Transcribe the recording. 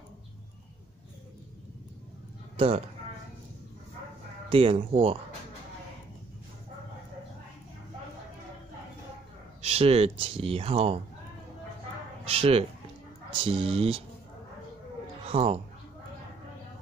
的电话是几号？是几号？